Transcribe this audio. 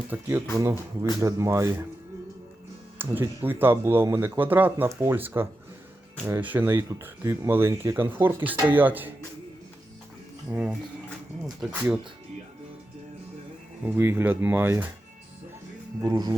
Такий от воно вигляд має. Значить, плита була у мене квадратна, польська. Ще на її тут дві маленькі конфорки стоять. От такий от вигляд має буржуй.